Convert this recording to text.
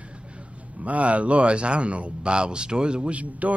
My Lord, I said, I don't know Bible stories. Which door?